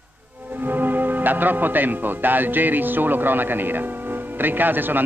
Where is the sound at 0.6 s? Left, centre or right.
Right.